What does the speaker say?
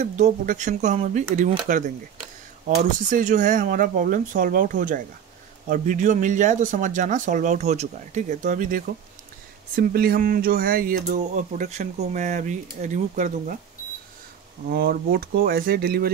दो प्रोटेक्शन को हम अभी रिमूव कर देंगे और उसी से जो है हमारा problem solve out हो जाएगा। और वीडियो मिल जाए तो समझ जाना सॉल्व आउट हो चुका है, ठीक है। तो अभी देखो सिंपली हम जो है ये दो प्रोटेक्शन को मैं अभी रिमूव कर दूंगा और बोर्ड को ऐसे डिलीवरी।